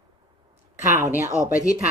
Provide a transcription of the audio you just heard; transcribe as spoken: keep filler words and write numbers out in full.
ข่าวเนี่ยออกไปทิศทาง